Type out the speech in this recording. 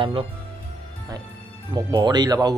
Luôn. Đấy. Một bộ đi là bao.